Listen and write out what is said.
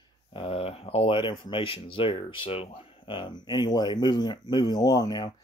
All that information is there. So anyway, moving along now.